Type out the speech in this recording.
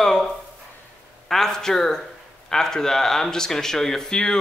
So after that, I'm just going to show you a few